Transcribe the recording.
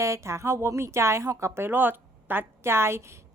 ถ้าเฮาบ่มีจ่ายเฮาก็ไปรอตัดจ่าย